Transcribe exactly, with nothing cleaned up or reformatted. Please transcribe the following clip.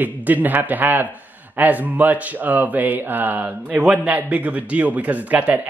It didn't have to have as much of a, uh, it wasn't that big of a deal because it's got that